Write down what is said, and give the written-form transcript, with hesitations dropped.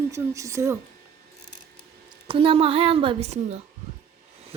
좀 주세요. 그나마 하얀 밥 있습니다.